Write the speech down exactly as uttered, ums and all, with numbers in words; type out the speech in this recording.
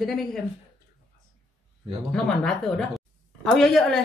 จะได้ไม่เค็ม Ja, mach น้ำมัน Wasser เด้อเอาเยอะๆเลย